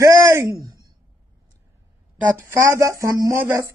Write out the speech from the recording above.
Pain that fathers and mothers.